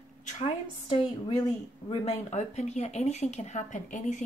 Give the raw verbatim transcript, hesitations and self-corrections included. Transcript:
Try and stay really, remain open here. Anything can happen. Anything.